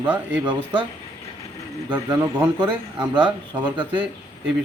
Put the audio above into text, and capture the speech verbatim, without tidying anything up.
আমরা এই ব্যবস্থা যেন গ্রহণ করে, আমরা সবার কাছে এই।